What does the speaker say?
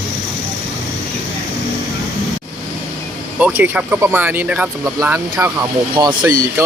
โอเคครับก็ประมาณนี้นะครับสำหรับร้านข้าวขาหมูพอสี่ก็